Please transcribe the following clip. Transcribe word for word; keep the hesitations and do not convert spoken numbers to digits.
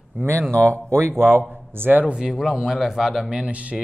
Menor ou igual a zero vírgula um elevado a menos x.